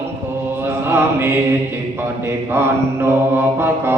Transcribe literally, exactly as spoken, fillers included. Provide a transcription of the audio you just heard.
โฆ สามีจิปฏิปันโนภะคะ